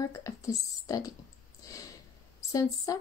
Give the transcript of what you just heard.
Of this study. Since